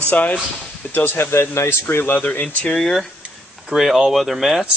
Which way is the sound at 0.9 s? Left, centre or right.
Left.